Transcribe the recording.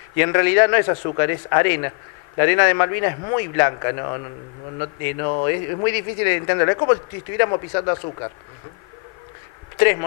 Y en realidad no es azúcar, es arena. La arena de Malvinas es muy blanca, es muy difícil de entenderla. Es como si estuviéramos pisando azúcar. Tres.